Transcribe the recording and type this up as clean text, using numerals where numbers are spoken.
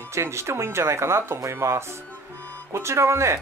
チェンジしてもいいんじゃないかなと思います。こちらはね、